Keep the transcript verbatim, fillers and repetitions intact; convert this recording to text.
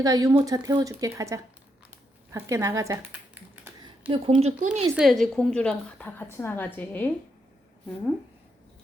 내가 유모차 태워줄게. 가자. 밖에 나가자. 근데 공주 끈이 있어야지 공주랑 다 같이 나가지. 응?